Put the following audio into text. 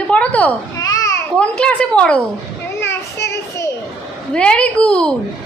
পড়ো তো? হ্যাঁ। কোন ক্লাসে পড়ো? আমি নার্সারিতে। Very good.